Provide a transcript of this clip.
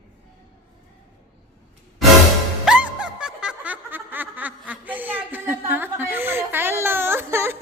Hello!